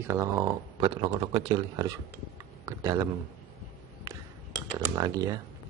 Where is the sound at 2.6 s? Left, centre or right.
Centre.